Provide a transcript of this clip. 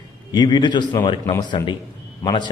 ఈ వీడియో చూస్తున్న వారికి నమస్తే అండి. మన.